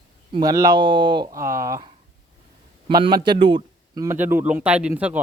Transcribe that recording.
เหมือนเรา มันจะดูดลงใต้ดินซะก่อน